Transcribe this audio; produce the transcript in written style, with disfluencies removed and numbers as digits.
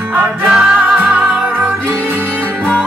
A dál rodí.